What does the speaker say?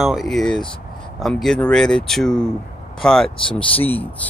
Is I'm getting ready to pot some seeds.